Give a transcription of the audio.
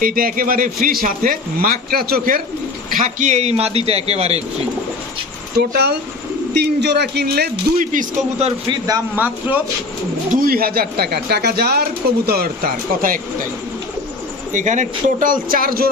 এটা একেবারে ফ্রি, সাথে মাকড়া চোখের খাকি এই মাদিটা একেবারে ফ্রি। টোটাল 3 জোড়া কিনলে 2 পিস কবুতর ফ্রি, দাম মাত্র 2000 টাকা। টাকা যার কবুতর তার, কথা একটাই। এখানে টোটাল 4 জোড়া।